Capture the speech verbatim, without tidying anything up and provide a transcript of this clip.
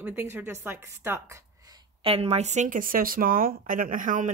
When things are just like stuck. And my sink is so small, I don't know how many.